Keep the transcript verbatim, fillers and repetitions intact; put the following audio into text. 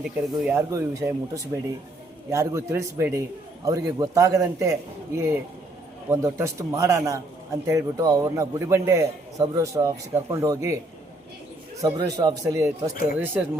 ಸಂಬಂಧಿಕರಿಗೂ ಯಾರಿಗೂ ಈ ವಿಷಯ ಮುಟ್ಟಿಸಬೇಡಿ, ಯಾರಿಗೂ ತಿಳಿಸಬೇಡಿ, ಅವರಿಗೆ ಗೊತ್ತಾಗದಂತೆ ಈ ಒಂದು ಟ್ರಸ್ಟ್ ಮಾಡೋಣ ಅಂತ ಹೇಳ್ಬಿಟ್ಟು ಅವ್ರನ್ನ ಗುಡಿಬಂಡೆ sub register office ಕರ್ಕೊಂಡು ಹೋಗಿ ಸಬ್ ರಿಜಿಸ್ಟರ್ ಆಫೀಸಲ್ಲಿ ಟ್ರಸ್ಟ್ ರಿಜಿಸ್ಟರ್.